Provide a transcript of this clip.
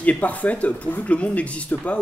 Qui est parfaite pourvu que le monde n'existe pas.